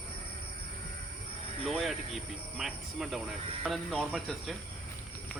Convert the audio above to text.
Law ആയിട്ട് keep ചെയ്യും, maximum down ആയിട്ട്. Normal chest.